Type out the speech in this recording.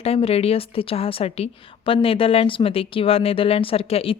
Time ready असते चहासाठी. पण नेदरलँड्समध्ये किंवा नेदरलँडसारख्या.